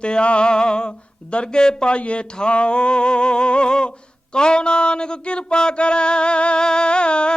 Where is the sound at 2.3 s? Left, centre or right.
Left.